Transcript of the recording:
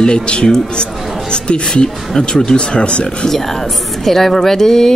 Let you, Steffi, introduce herself. Yes. Hello, everybody.